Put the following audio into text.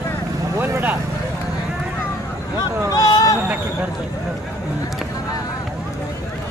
बोल बेटा। वो तो।